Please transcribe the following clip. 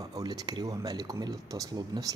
او لا تكريوه، ما عليكم الا تتصلوا بنفس.